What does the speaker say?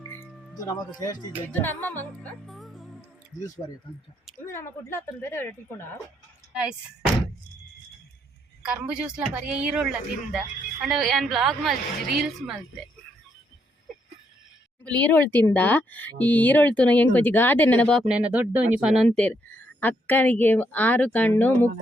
ಇದು ನಮಗೆ ಶ್ರೇಷ್ಠ. ಇದು ನಮ್ಮ ಮಂಕ. ಜ್ಯೂಸ್ ಬರೀ ತಂಚ. ಇದು ನಮ್ಮ ಕುಡ್ಲಾತನ ಬೇರೆ ಬೇರೆ ತಿಳ್ಕೊಂಡ. ಗೈಸ್, ಕರ್ಂಬು ಜ್ಯೂಸ್ಲ ಬರಿಯ ಈರುಳ್ಳ ತಿಂದ. ಅಂಡ ಯಾನ್ ಬ್ಲಾಗ್ ಮಲ್ತಿಜಿ, ರೀಲ್ಸ್ ಮಲ್ತೆ. ಈರುಳ್ಳಿ ತಿಂದ. ಈ ಈರುಳ್ಳಿ ತುನ ಎಂಕೊಂಜಿ ಗಾದೆ ನೆನಪಾಪುನ. ಎನ್ನ ದೊಡ್ಡ ಒಂಜಿ ಪನೊಂತೇರ್, ಅಕ್ಕನಿಗೆ ಆರು ಕಣ್ಣು.